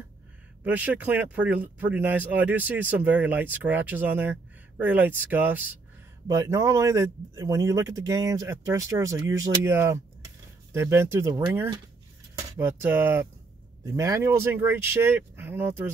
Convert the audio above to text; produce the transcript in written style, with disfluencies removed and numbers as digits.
But it should clean up pretty nice. Oh, I do see some very light scratches on there, very light scuffs. But normally, when you look at the games at thrift stores, they usually they've been through the ringer. But the manual's in great shape. I don't know if there's